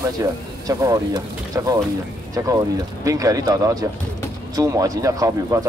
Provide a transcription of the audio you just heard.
欲食，这阁予你啊，这阁予你啊，这阁予你啊，冰起来你沓沓食，煮糜真正口味有够赞。